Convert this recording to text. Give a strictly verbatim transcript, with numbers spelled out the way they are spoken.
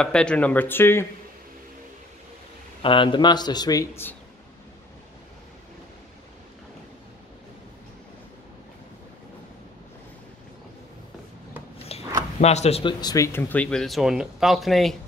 Bedroom number two and the master suite. Master suite complete with its own balcony.